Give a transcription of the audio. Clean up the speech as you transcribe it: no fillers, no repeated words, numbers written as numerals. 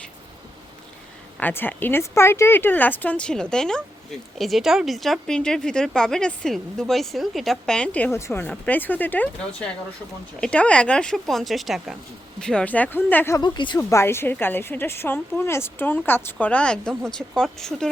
আচ্ছা, ইনস্পাইটের এটা last one ছিল, তাই না? জি। এই যেটাও ডিজিটাল প্রিন্টের ভিতরে পাবে, এটা silk, Dubai silk. এটা প্যান্ট, এ হচ্ছে ওনা। প্রাইস কত এটার? এটা হচ্ছে 1150। এটাও 1150 টাকা। ভিউয়ার্স, এখন দেখাবো কিছু বারিশের কালেকশন। এটা সম্পূর্ণ স্টোন কাজ করা, একদম হচ্ছে কট সুতোর।